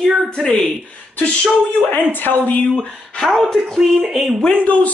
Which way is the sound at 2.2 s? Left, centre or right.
Left.